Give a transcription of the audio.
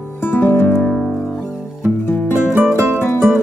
(no speech)